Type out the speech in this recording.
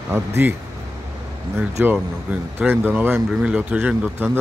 AD nel giorno, quindi 30 novembre 1883.